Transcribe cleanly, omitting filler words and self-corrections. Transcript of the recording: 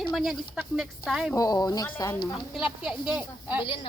Man yan, stock next time. Oo, next ano. Ang tilapia, hindi. Bilhin.